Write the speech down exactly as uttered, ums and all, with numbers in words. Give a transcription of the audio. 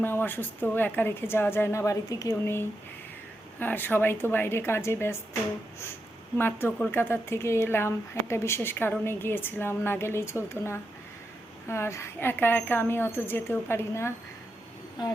মা অসুস্থ, একা রেখে যাওয়া যায় না, বাড়িতে কেউ নেই, আর সবাই তো বাইরে কাজে ব্যস্ত। মাত্র কলকাতার থেকে এলাম, একটা বিশেষ কারণে গিয়েছিলাম, না গেলেই চলতো না। আর একা একা আমি অত যেতেও পারি না। আর।